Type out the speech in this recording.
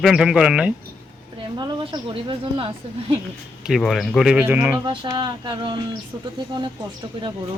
প্রেম টেম করেন নাই? প্রেম ভালোবাসা গরিবের জন্য আছে ভাই। কি বলেন, গরিবের প্রেম জন্য? ভালোবাসা, কারণ ছোট থেকে অনেক কষ্ট করে বড়।